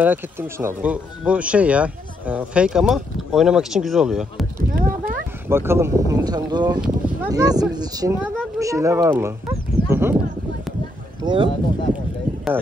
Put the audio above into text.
Merak ettiğim için aldım. Bu şey ya, fake ama oynamak için güzel oluyor. Bakalım Nintendo DS'imiz için bir şeyler var mı? Hı hı. Ne o? Ha,